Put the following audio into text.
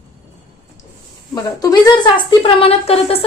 बघा, तुम्ही जर जास्ती प्रमाणात करत असाल.